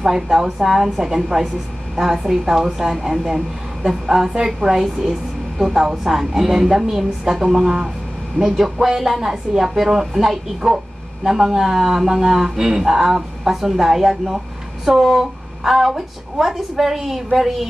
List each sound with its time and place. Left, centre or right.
0.0 s speech: centre
8.4 s speech: centre